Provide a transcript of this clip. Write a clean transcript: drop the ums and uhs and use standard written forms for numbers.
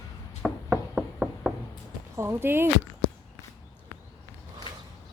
ของจริง